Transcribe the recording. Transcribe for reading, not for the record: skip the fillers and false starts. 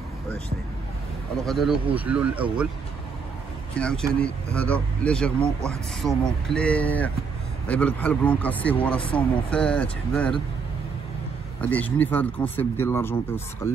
20. Alors هذا le rouge اللون الأول. كاين عاوتاني هذا légèrement واحد ال saumon clair، غيبان لك بحال blanc cassé، هو راه saumon فاتح بارد. غادي يعجبني في هذا ال concept ديال l'argenté والصقلي.